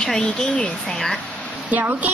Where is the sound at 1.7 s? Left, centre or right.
Right.